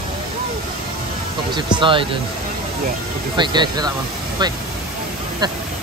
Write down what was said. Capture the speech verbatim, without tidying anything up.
Up to Poseidon. Yeah. Quick, go through that one. Quick.